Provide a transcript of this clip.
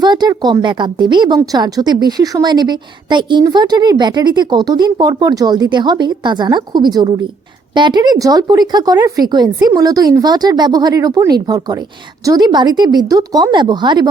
Inverter কম backup দেবে এবং charge হতে বেশি সময় নেবে। তাই ইনভার্টারের ব্যাটারিতে কতদিন পর পর জল দিতে হবে তা জানা খুবই জরুরি। ব্যাটারির জল পরীক্ষা করার ফ্রিকোয়েন্সি মূলত ইনভার্টার ব্যবহারের ওপর নির্ভর করে। যদি বাড়িতে বিদ্যুৎ কম ব্যবহার এবং